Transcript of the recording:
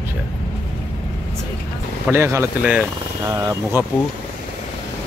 பழைய காலத்தில் முகப்பு.